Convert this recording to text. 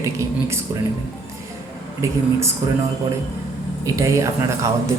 এটাকে মিক্স করে নেবেন। এটাকে মিক্স করে নেওয়ার পরে এটাই আপনারা খাবার দেবেন।